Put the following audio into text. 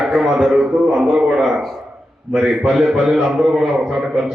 కార్యక్రమాలు జరుగుతూ అందరూ కూడా మరి పల్లె పల్లెలు అందరూ కూడా ఒకసారి.